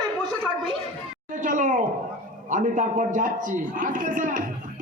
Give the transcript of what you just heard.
বসে থাকবি। চলো, আমি তারপর যাচ্ছি। আচ্ছা স্যার।